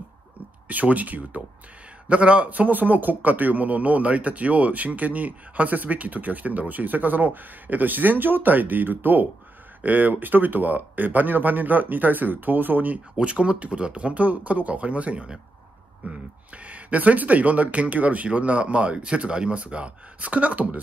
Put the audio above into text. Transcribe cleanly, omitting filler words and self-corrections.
正直言うと。だから、そもそも国家というものの成り立ちを真剣に反省すべき時が来てんだろうし、それから自然状態でいると、人々は、万人の万人に対する闘争に落ち込むっていうことだって本当かどうかわかりませんよね。うん。で、それについてはいろんな研究があるし、いろんな、まあ、説がありますが、少なくともです。